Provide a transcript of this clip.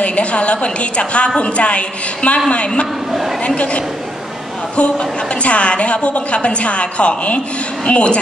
นะคะแล้วคนที่จะภาคภูมิใจมากมายมากนั่นก็คือ ผู้บังคับบัญชานะคะผู้บังคับบัญชาของหมู่